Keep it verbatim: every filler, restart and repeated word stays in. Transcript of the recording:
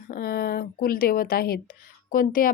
कुलदैवत आहेत. कोणते?